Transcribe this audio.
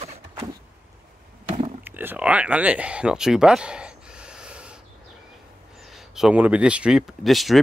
It's alright, isn't it? Not too bad. So I'm going to be distributing.